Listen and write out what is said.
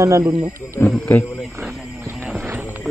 Na dun, no? Okay.